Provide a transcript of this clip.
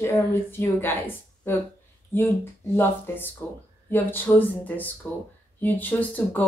Share with you guys. Look, you love this school. You have chosen this school. You choose to go.